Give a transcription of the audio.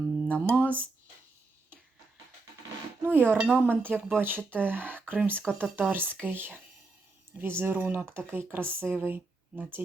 Намаз. Ну і орнамент, як бачите, кримсько-татарський візерунок такий красивий на цій.